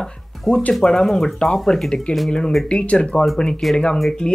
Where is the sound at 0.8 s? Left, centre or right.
Centre.